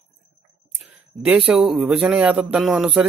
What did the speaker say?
ದೇಶವು ವಿಭಜನೆಯಾದದ್ದನ್ನು ಅನುಸರಿಸಿ.